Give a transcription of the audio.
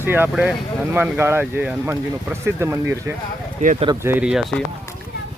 પછી આપણે હનુમાન ગાળા, જે હનુમાનજીનું પ્રસિદ્ધ મંદિર છે, તે તરફ જઈ રહ્યા છીએ.